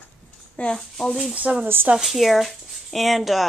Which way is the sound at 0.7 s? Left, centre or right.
Centre.